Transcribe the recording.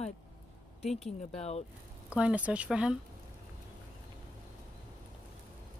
Thinking about going to search for him?